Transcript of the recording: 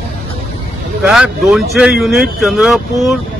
का 200 युनिट चंद्रपूर.